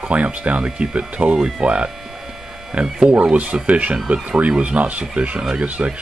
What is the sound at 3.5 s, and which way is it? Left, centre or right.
Speech, right.